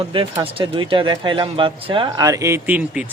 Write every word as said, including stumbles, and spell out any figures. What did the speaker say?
মধ্যে ফার্স্টে দুইটা দেখাইলাম বাচ্চা, আর এই তিন পিস।